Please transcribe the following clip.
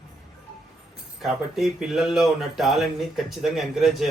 కాబట్టి పిల్లల్లో ఉన్న టాలెంట్ని ఖచ్చితంగా ఎంకరేజ్ చేయాలి.